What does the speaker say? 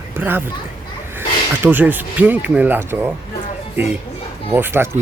Prawdy. A to, że jest piękne lato i w ostatnim